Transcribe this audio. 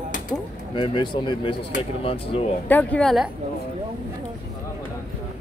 Nee, meestal niet. Meestal schrikken de mensen zo al. Dankjewel, hè.